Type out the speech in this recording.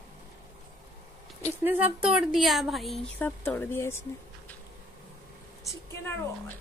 इसने सब तोड़ दिया भाई, सब तोड़ दिया इसने। चिकन और।